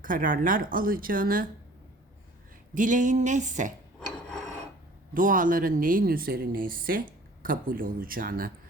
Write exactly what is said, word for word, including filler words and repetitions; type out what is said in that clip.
Kararlar alacağını, dileğin neyse, duaların neyin üzerine ise kabul olacağını.